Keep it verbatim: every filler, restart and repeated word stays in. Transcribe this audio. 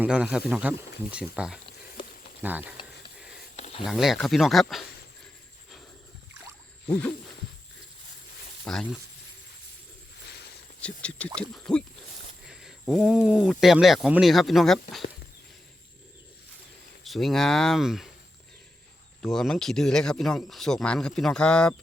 แล้วนะครับพี่น้องครับมีเสียงปลา นาน หลังแรกครับพี่น้องครับ อุ้ย ปลา ชึบชึบชึบชึบอุ้ย โอ้แต้มแรกของมื้อนี้ครับพี่น้องครับ สวยงาม ตัวกำลังขี่ดื้อเลยครับพี่น้องโศกหมันครับพี่น้องครับ